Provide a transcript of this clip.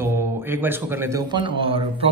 तो एक बार इसको कर लेते हैं ओपन और।